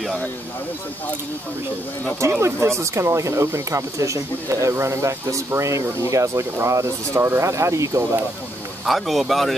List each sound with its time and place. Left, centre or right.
2.4 s speech: right
8.8 s speech: centre